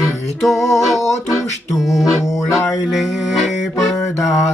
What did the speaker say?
Și totuși tu l-ai lepădat.